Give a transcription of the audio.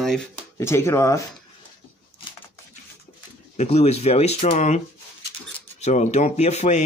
Knife to take it off. The glue is very strong, so don't be afraid.